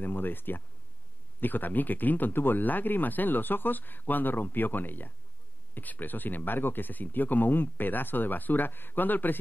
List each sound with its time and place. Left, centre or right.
0.0 s speech: left